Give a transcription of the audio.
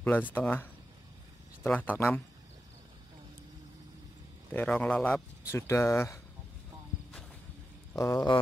Bulan setengah setelah tanam, terong lalap sudah.